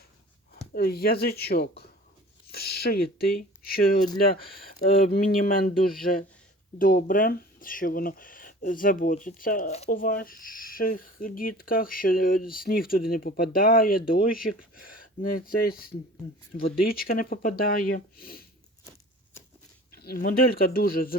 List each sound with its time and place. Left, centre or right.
0.7 s speech: left
20.0 s speech: left